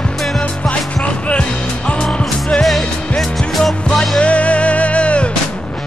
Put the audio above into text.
In a fight, 'cause baby, I wanna stay into your fire.